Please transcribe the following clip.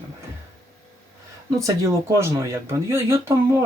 Ну, це діло кожного, якби. Йо то.